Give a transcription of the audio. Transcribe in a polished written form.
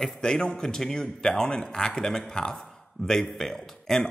If they don't continue down an academic path, they've failed. And